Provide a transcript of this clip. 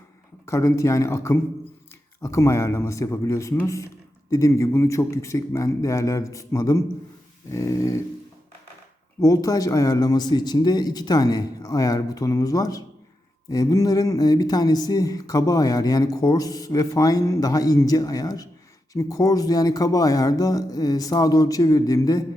Current yani akım. Akım ayarlaması yapabiliyorsunuz. Dediğim gibi bunu çok yüksek ben değerlerde tutmadım. Voltaj ayarlaması için de iki tane ayar butonumuz var. Bunların bir tanesi kaba ayar yani coarse ve fine daha ince ayar. Şimdi coarse yani kaba ayarda sağa doğru çevirdiğimde.